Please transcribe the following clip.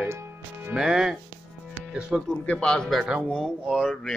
मैं इस वक्त उनके पास बैठा हुआ हूँ और।